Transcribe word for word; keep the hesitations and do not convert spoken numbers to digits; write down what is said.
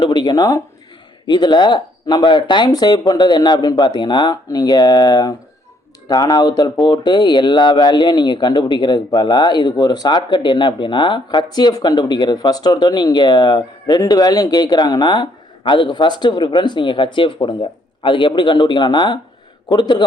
கண்டுபிடிக்கணும். இதில் நம்ம டைம் சேவ் பண்ணுறது என்ன அப்படின்னு பார்த்தீங்கன்னா, நீங்கள் டானாவுத்தல் போட்டு எல்லா வேல்யூயும் நீங்கள் கண்டுபிடிக்கிறதுக்கு பதிலாக இதுக்கு ஒரு ஷார்ட்கட் என்ன அப்படின்னா, ஹெச்சிஎஃப் கண்டுபிடிக்கிறது. ஃபஸ்ட் ஒருத்தர் நீங்கள் ரெண்டு வேல்யூ கேட்குறாங்கன்னா அதுக்கு ஃபஸ்ட்டு ப்ரிஃபரன்ஸ் நீங்கள் ஹெச்சிஎஃப் கொடுங்க. அதுக்கு எப்படி கண்டுபிடிக்கலாம்னா, கொடுத்துருக்க.